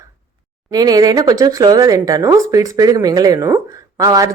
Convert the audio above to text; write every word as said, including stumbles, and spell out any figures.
నేను ఏదైనా కొంచెం స్లోగా తింటాను, స్పీడ్ స్పీడ్గా మింగలేను. మా వారు.